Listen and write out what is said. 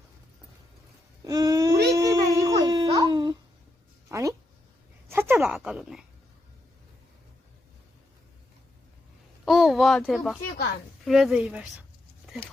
우리 집에 이거 있어? 아니? 샀잖아, 아까 전에. 오, 와, 대박. 급식간. 브레드 이발소. 대박.